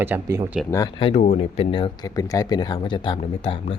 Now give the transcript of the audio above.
ประจำปี 67 นะ ให้ดูเนี่ยเป็นแนวเป็นไกด์เป็นแนวทางว่าจะตามหรือไม่ตามนะ